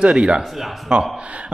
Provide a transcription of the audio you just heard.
这里啦。是啊。哦。